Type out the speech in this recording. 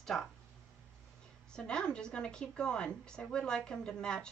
Stop. So now I'm just going to keep going because I would like them to match.